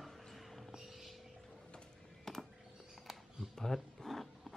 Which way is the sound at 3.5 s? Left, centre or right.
Centre.